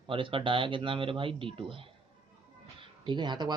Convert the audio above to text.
और इसका डाया कितना है मेरे भाई, D2 है, ठीक है। यहाँ तक बात।